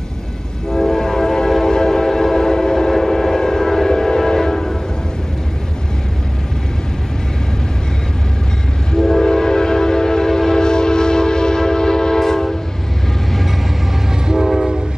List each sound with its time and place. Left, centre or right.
0.7 s train: centre
8.9 s train: centre
14.2 s train: centre